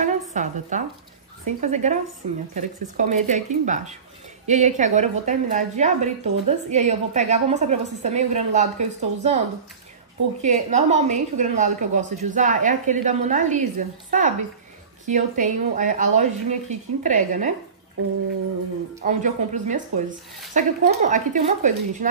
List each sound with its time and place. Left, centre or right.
0.0 s a sound: centre
1.6 s a woman's voice: centre
10.4 s a woman's voice: centre
18.9 s a woman's voice: centre